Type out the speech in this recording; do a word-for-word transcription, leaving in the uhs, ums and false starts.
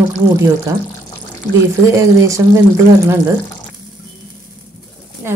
നമുക്ക് മൂടി വെക്കാം. ബീഫ് ഏകദേശം വെന്ത് വരണുണ്ട്.